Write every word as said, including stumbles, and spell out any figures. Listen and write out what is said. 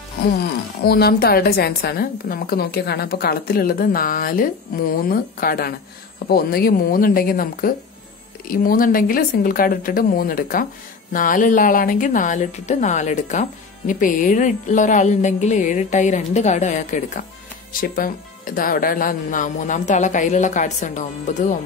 മൂന്നാമത്തെ ആളുടെ ചാൻസ് ആണ്. അപ്പൊ നമുക്ക് നോക്കിയാൽ കാണാം. അപ്പൊ കളത്തിലുള്ളത് നാല് മൂന്ന് കാർഡാണ്. അപ്പൊ ഒന്നുകിൽ മൂന്നുണ്ടെങ്കിൽ നമുക്ക് ഈ മൂന്നുണ്ടെങ്കിൽ സിംഗിൾ കാർഡ് ഇട്ടിട്ട് മൂന്നെടുക്കാം. നാലുള്ള ആളാണെങ്കിൽ നാലിട്ടിട്ട് നാലെടുക്കാം. ഇനിയിപ്പോ ഏഴ് ഉള്ള ഒരാളുണ്ടെങ്കിൽ ഏഴിട്ടായി രണ്ട് കാർഡ് അയാൾക്ക് എടുക്കാം. പക്ഷെ ഇപ്പം ഇതാ അവിടെയുള്ള മൂന്നാമത്തെ ആളെ കയ്യിലുള്ള കാർഡ്സ് ഉണ്ടോ, ഒമ്പത്.